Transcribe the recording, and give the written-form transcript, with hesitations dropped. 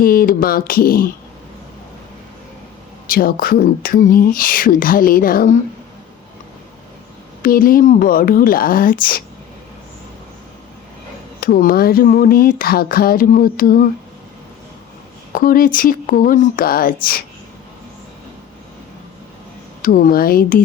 বাঁকে যখন তুমি শুধালে নাম, পেলেম বড় লাজ। তোমার মনে থাকার মতো করেছি কোন কাজ? তোমায়।